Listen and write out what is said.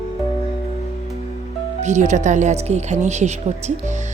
ভিডিওটা তাহলে আজকে এখানেই শেষ করছি।